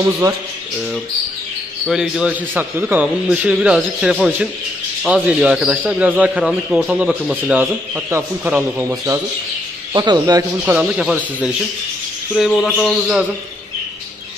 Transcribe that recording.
Var. Böyle videolar için saklıyorduk ama bunun ışığı birazcık telefon için az geliyor arkadaşlar. Biraz daha karanlık bir ortamda bakılması lazım. Hatta full karanlık olması lazım. Bakalım, belki full karanlık yaparız sizler için. Şuraya bir odaklamamız lazım.